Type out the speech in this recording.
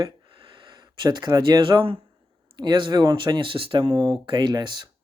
Przed kradzieżą jest wyłączenie systemu keyless.